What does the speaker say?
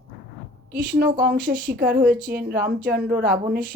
কৃষ্ণ কংসের শিকার হয়েছেন, রামচন্দ্র রাবণের।